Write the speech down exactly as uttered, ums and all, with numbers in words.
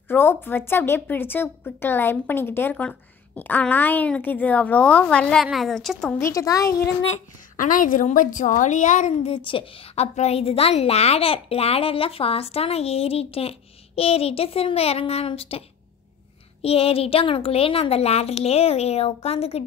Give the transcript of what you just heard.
Rope வச்சு அப்படியே பிடிச்சி கிளைம் பண்ணிக்கிட்டே இருக்கணும். ஆனால் எனக்கு இது அவ்வளோ வரல. நான் இதை வச்சு தொங்கிட்டு தான் இருந்தேன். ஆனால் இது ரொம்ப ஜாலியாக இருந்துச்சு. அப்புறம் இதுதான் லேடர். லேடரில் ஃபாஸ்ட்டாக நான் ஏறிட்டேன். ஏறிட்டு திரும்ப இறங்க ஆரம்பிச்சிட்டேன். ஏறிட்டு அங்கனக்குள்ளேயே நான் அந்த லேடர்லேயே உட்காந்துக்கிட்டு.